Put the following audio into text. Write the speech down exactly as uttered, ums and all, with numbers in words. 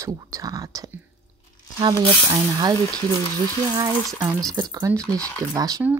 Zutaten. Ich habe jetzt eine halbe Kilo Sushi-Reis und es wird gründlich gewaschen.